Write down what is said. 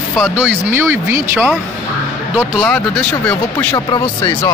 IFA 2020, ó. Do outro lado, deixa eu ver, eu vou puxar pra vocês, ó.